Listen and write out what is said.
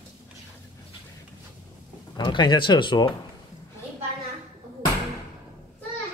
然后看一下厕所。很一般啊，很普通。